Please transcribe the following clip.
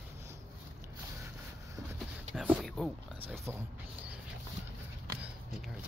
Have we, oh, as I fall. The yard's